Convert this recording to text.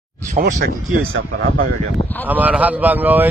সমস্যা কি, কি হয়েছে আপনার? হাত ভাঙা কেন? আমার হাত ভাঙা।